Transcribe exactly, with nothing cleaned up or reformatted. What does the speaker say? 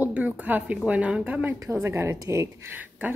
Cold brew coffee going on. Got my pills I gotta take. Got